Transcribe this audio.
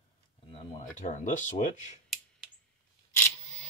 And then when I turn this switch,